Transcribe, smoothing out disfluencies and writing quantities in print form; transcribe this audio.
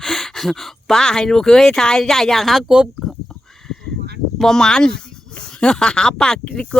ป้าให้ลูกเขยถ่าย ยายอยากหากบ บ่หมาน หาปลาดีกว